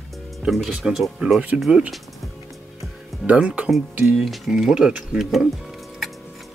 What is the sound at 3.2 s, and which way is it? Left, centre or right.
Speech, centre.